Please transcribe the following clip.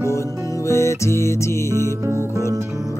บนเวทีที่ผู้คน